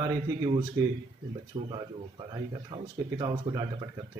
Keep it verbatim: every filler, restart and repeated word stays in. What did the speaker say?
रही थी कि उसके बच्चों का जो पढ़ाई का था, उसके पिता उसको डांट डपट करते।